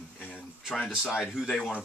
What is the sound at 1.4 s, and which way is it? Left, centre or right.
Speech, centre.